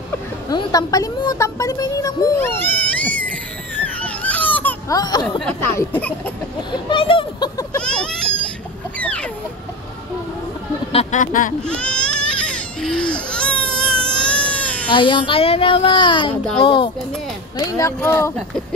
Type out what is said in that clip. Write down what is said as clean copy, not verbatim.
Tampalin mo yung ninang mo. Oo. Patay. Ano ba? Ayan ka na naman. Oh. Dadayas ka na eh. Ay, nako.